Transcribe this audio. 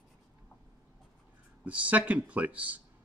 The second place